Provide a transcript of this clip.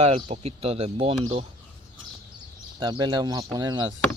El poquito de bondo. Tal vez le vamos a poner unas.